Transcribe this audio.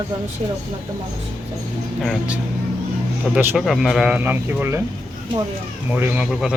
আমি সেরকম একটা মানুষ চাই। আচ্ছা, তো দর্শক, আপনারা নাম কি বললেন? মরিয়ম। মরিয়ম আপুর কথা।